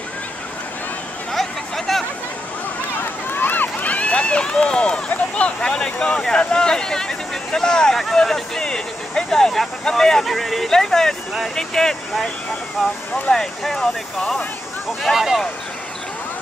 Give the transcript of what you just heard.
嚟，直上得。 Tackle four. 一個波，再嚟個，得啦，得啦，good 先，希頓，come here，David，傑傑，落嚟聽我哋講，繼續。